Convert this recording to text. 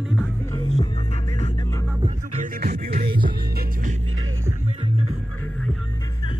The vaccination, 'cause Babylon them have a plan to kill the population. Get unification, we like the conquering lion.